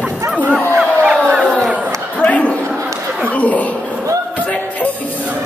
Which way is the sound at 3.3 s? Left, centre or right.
Left.